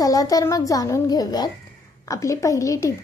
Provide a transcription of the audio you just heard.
चला तर मग जाणून घेऊयात आपली पहिली टीप.